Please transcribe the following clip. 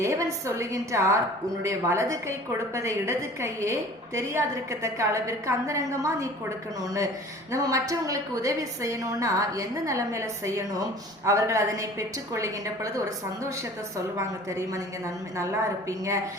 தேவன் சொல்லுகின்றார், உன்னுடைய வலது கை கொடுப்பதை இடது கையே தெரியாதிருக்கத்தக்க அளவிற்கு அந்தரங்கமா நீ கொடுக்கணும்னு. நம்ம மற்றவங்களுக்கு உதவி செய்யணும்னா எந்த நிலைமையில செய்யணும்? அவர்கள் அதனை பெற்றுக்கொள்ளுகின்ற பொழுது ஒரு சந்தோஷத்தை சொல்லுவாங்க தெரியுமா, நீங்க நல்லா இருப்பீங்க.